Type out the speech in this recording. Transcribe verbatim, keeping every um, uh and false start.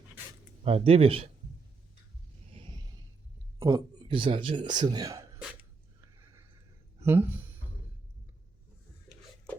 Madde bir. O güzelce ısınıyor. Hı?